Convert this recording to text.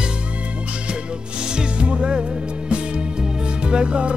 უშენოდ სიზმრებს გულს ვეღარ.